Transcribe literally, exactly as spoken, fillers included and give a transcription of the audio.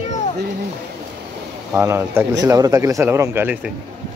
Ah, no, está que le hace la bronca, está que le hace la bronca al este.